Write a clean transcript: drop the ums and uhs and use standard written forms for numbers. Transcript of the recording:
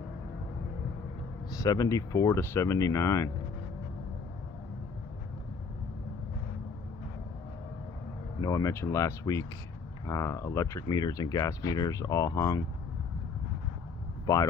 74 to 79. I know I mentioned last week, electric meters and gas meters all hung. $5.